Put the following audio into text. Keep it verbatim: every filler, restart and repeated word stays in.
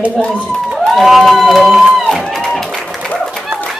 Guys.